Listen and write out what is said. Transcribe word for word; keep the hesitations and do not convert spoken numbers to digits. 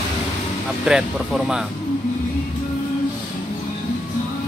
Upgrade performa.